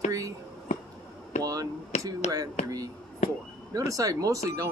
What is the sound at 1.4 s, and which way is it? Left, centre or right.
Speech, right.